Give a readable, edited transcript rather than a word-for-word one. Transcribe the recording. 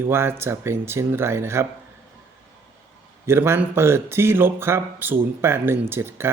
ว่าจะเป็นเช่นไรนะครับ เยอรมันเปิดที่ลบครับ 08179